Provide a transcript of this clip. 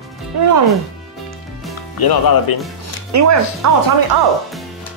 嗯，严老大的冰，因为哦，产品哦。